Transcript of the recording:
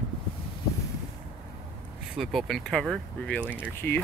Flip open cover, revealing your key.